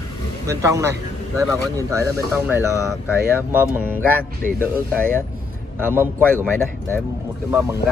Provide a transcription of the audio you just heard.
Bên trong này, đây bà con nhìn thấy là bên trong này là cái mâm bằng gang để đỡ cái mâm quay của máy đây. Đấy, một cái mâm bằng gang.